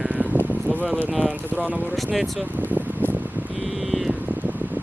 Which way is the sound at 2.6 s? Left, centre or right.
Right.